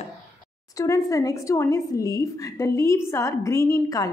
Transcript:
Students, the next one is leaf. The leaves are green in color.